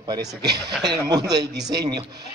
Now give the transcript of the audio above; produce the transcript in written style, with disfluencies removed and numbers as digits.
Parece que en el mundo del diseño.